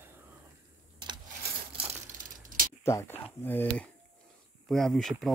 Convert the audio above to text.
Tak, pojawił się